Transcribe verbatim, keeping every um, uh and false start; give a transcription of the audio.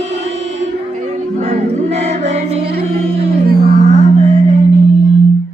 மன்னவனே. மாபரனே.